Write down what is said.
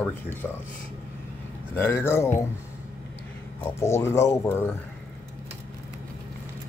Barbecue sauce. And there you go. I'll fold it over.